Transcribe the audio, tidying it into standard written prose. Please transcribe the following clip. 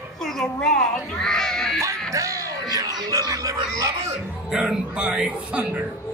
For the rod. Pipe down, you lily-livered lubber! And by thunder,